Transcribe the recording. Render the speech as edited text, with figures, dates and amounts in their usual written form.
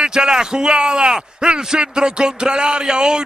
Hecha la jugada, el centro contra el área hoy.